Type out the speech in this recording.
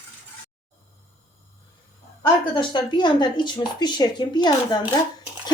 Arkadaşlar, bir yandan içimiz pişerken bir yandan da